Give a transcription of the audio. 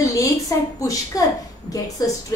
Lakes at Pushkar gets a